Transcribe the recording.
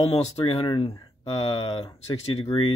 Almost 360 degrees.